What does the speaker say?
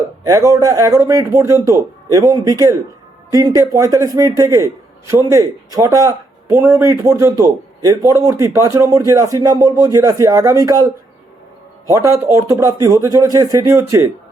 11টা 11 minute পর্যন্ত এবং বিকেল 3টে 45 মিনিট থেকে সন্ধে 6টা 15 মিনিট পর্যন্ত। এর পরবর্তী 5 নম্বর যে রাশির নাম বলবো, যে রাশি আগামীকাল হঠাৎ অর্থপ্রাপ্তি হতে চলেছে, সেটি হচ্ছে